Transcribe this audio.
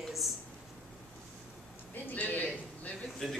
Is Vindicated. Livid.